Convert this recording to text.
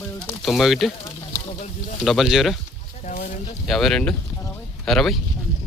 91 00 52 60.